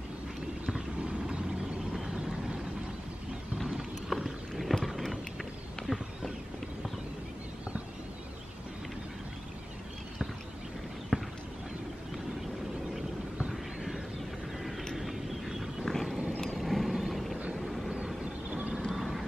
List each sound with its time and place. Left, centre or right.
4.1 s a sound: centre
11.1 s clip-clop: centre
15.0 s vehicle: centre
15.8 s a sound: centre
16.5 s vehicle: centre
18.2 s vehicle: right
18.9 s vehicle: centre